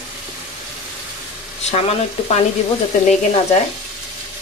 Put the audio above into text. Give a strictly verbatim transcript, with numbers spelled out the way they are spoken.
সামান্য একটু পানি দিব যাতে লেগে না যায়।